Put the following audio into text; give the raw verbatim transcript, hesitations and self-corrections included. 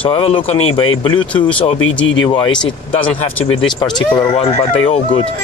So have a look on eBay, Bluetooth O B D device. It doesn't have to be this particular one, but they all good.